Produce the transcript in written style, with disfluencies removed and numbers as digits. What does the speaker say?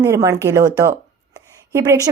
निर्माण केलं होतं. ही प्रेक्षक.